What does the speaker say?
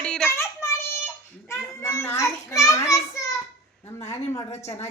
ನಮ್ಮ ನಾನಿ ಮಾಡ್ರೆ ಚೆನ್ನಾಗಿ.